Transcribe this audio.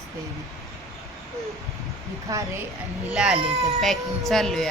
ही खार आहे आणि ही लाल आहे. तर पॅकिंग चालू आहे.